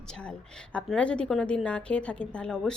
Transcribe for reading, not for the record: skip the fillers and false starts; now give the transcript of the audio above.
ঝাল। আপনারা যদি কোনো দিন না খেয়ে থাকেন তাহলে অবশ্যই।